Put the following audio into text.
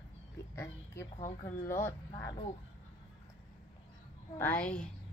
เก็บของขึ้นรถพาลูกไป